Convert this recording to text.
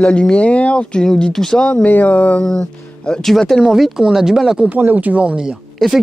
La lumière, tu nous dis tout ça, mais tu vas tellement vite qu'on a du mal à comprendre là où tu veux en venir.